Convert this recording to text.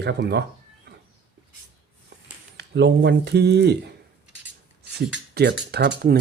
ครับผมเนาะ ลงวันที่ 17/